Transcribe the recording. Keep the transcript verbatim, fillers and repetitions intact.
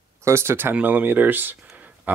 Close to ten millimeters.